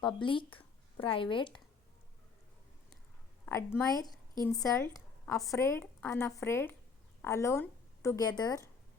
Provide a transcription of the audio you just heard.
Public, private. Admire, insult, afraid, unafraid, alone, together.